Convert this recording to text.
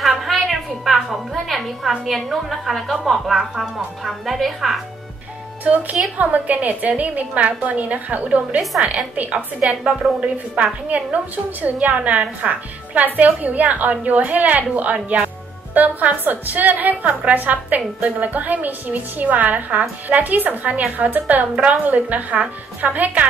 ทำให้ริมฝีปากของเพื่อนเนี่ยมีความเนียนนุ่มนะคะ แล้วก็บอกลาความหมองคล้ำได้ด้วยค่ะ To Keep Pomegranate Jelly Lip Mask ตัวนี้นะคะ อุดมไปด้วยสาร antioxidant บำรุงริมฝีปากให้เนียนนุ่มชุ่มชื้นยาวนานค่ะ ผลัดเซลล์ผิวอย่างอ่อนโยนให้แลดูอ่อนเยาว์เติมความสดชื่นให้ความกระชับเต่งตึง แล้วก็ให้มีชีวิตชีวานะคะ และที่สำคัญเนี่ยเขาจะเติมร่องลึกนะคะทำให้การ